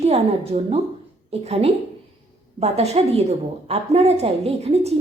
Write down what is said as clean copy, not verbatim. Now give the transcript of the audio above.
আনার জন্য এখানে বাতাসা দিয়ে দেবো। আপনারা চাইলে এখানে চিনি।